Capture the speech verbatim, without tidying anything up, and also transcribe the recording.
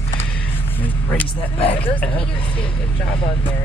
Let me raise that back up. Those keys do a good job on there.